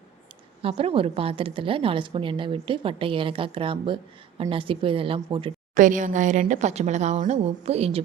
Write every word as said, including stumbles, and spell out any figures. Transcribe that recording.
அப்புறம் ஒரு பாத்திரத்தில் நாலு ஸ்பூன் எண்ணெய் விட்டு பட்டை, ஏலக்காய், கிராம்பு, அன்னாசிப்பூ இதெல்லாம் போட்டுட்டு பெரிய வெங்காயம் ரெண்டு, பச்சை மிளகாய் ஒன்று, உப்பு, இஞ்சி.